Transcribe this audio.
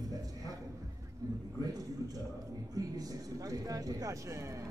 That to happen, it would be great if you could turn off any previous expectations. Percussion.